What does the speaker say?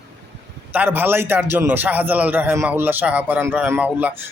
তার ভালাই তার জন্য। শাহজালাল রাহেমাহুল্লাহ, শাহপরান রাহেমাহুল্লাহ,